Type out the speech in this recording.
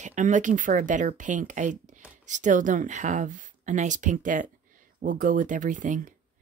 I'm looking for a better pink. I still don't have a nice pink that will go with everything.